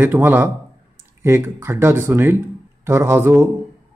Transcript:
तुम्हाला एक खड्डा दिसून येईल. तर हा जो